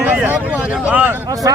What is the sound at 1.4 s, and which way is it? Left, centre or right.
Speech, right.